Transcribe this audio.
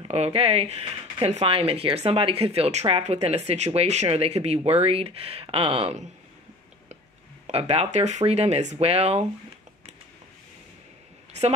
Okay. Confinement here. Somebody could feel trapped within a situation, or they could be worried about their freedom as well.